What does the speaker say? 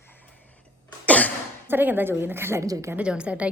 സാറേക്ക് എന്താ ജോലി എന്നൊക്കെ എല്ലാവരും ചോദിക്കാറുണ്ട്. ജോൺ ചേട്ടാ.